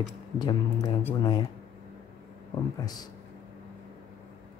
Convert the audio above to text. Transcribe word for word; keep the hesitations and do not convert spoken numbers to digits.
Jam nggak guna ya. Kompas.